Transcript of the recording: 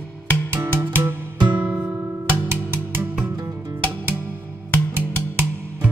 (no speech)